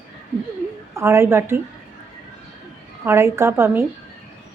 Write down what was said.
2.5 বাটি, 2.5 কাপ আমি।